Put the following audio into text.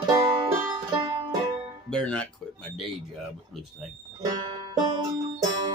Better not quit my day job, it looks like.